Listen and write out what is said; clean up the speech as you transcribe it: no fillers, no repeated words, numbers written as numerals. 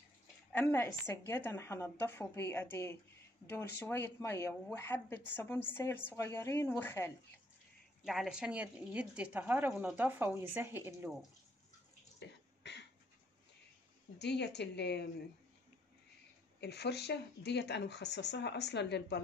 اما السجاد أنا هنضفه بأدي دول شوية مية وحبه صابون سائل صغيرين وخل، علشان يدي طهارة ونظافه ويزهق اللون. ديت الفرشة ديت أنا مخصصاها أصلا للبلاط.